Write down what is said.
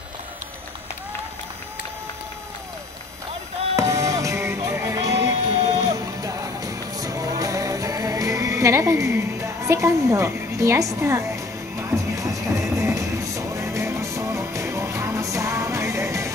7番セカンド宮下。